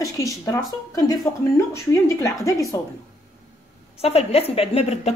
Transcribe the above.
فاش كيشد راسو كندير فوق منه شوية من ديك العقدة اللي صوبنا. صافي البنات، من بعد ما برد.